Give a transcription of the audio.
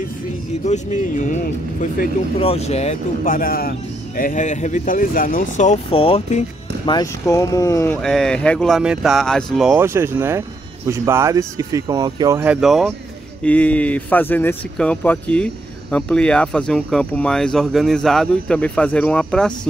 Em 2001 foi feito um projeto para revitalizar não só o forte, mas como regulamentar as lojas, né, os bares que ficam aqui ao redor, e fazer nesse campo aqui, ampliar, fazer um campo mais organizado e também fazer uma pracinha.